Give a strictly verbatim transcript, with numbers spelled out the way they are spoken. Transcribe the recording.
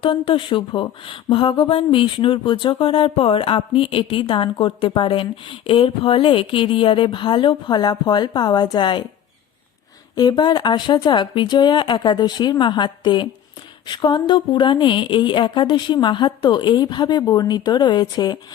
অত্যন্ত শুভ। ভগবান বিষ্ণুর পুজো করার পর আপনি এটি দান করতে পারেন। এর ফলে কেরিয়ারে ভালো ফলাফল পাওয়া যায়। এবার আসা যাক বিজয়া একাদশীর মাহাত্ম্যে। স্কন্দ পুরাণে এই একাদশী মাহাত্ম্য এইভাবে বর্ণিত রয়েছে।